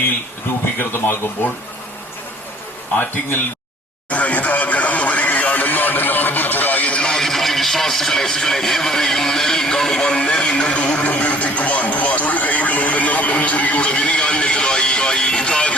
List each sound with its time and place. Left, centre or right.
0.8 s a man's voice: left
4.1 s radio: left
7.2 s music: centre
10.0 s a sound: left